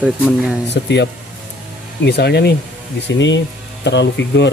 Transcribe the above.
Treatmentnya. Setiap misalnya nih di sini terlalu vigor.